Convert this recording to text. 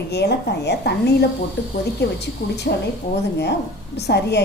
ஏலக்காயை தண்ணியில் போட்டு கொதிக்க வச்சு குடித்தாலே போதுங்க, சரியாயிடும்.